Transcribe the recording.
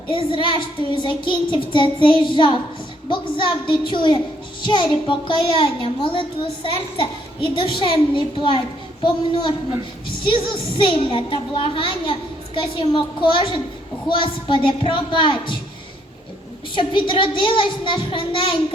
І зрештою закінчився цей жах. Бог завжди чує щирі покаяння, молитву серця і душевний плач. Помножмо всі зусилля та благання, скажімо кожен: Господи, пробач. Щоб відродилась наша ненька.